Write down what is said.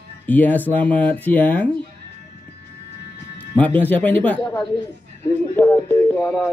Iya, selamat siang. Maaf, dengan siapa ini, Pak? Bisa kami suara.